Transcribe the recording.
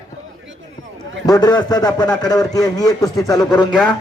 बोडरे असतात आपण आखाड्यावरती ही एक कुस्ती चालू करून घ्या.